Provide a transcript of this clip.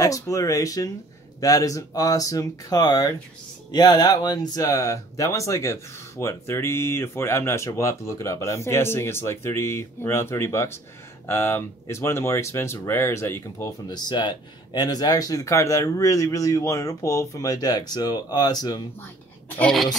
Exploration. That is an awesome card. Yeah, that one's like a, what, 30 to 40? I'm not sure. We'll have to look it up, but I'm guessing it's like 30, around 30 bucks. It's one of the more expensive rares that you can pull from the set, and it's actually the card that I really, really wanted to pull from my deck. So awesome. My deck. Oh,